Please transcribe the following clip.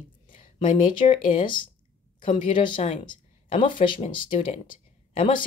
My major is computer science. I'm a freshman student. I'm a